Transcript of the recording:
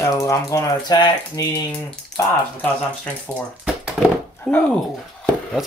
So I'm going to attack needing 5s because I'm strength 4. Ooh. That's